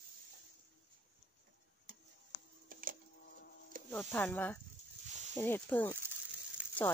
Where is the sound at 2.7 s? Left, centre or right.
Right.